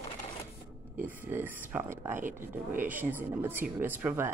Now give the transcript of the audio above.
This is probably like the directions and the materials provided.